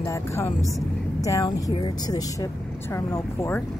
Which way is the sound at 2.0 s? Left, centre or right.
Left.